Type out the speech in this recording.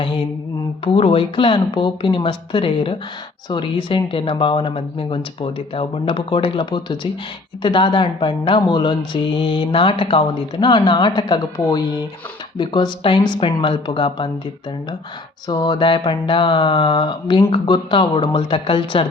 ಪೂರ ಒಯ್ಕ್ಲ ಯಾನ್ ಪೋಪಿನಿ ಮಸ್ತ್ ರೇರ್. ಸೊ ರೀಸೆಂಟ್ ಎನ್ನ ಬಾವನ ಮದ್ಮೆಗ್ ಒಂಜಿ ಪೋದಿತ್ತೆ, ಅವು ಬುಂಡ ಬೊಕ ಓಡೆಗ್ಲ ಪೋತುಜಿ. ಇತ್ತೆ ದಾದ ಆಂಡ್ ಪಂಡ ಮೂಲೊಂಜಿ ನಾಟಕ ಆವೊಂದಿತ್ತ್ಂಡ್, ಆ ನಾಟಕಗ್ ಪೋಯಿ because time spend ಮಲ್ಪುಗ ಪಂದಿತ್ತುಂಡು. ಸೊ ದಾಯೆ ಪಂಡ ಎಂಕ್ ಗೊತ್ತಾವೊಡು ಮುಲ್ತ ಕಲ್ಚರ್.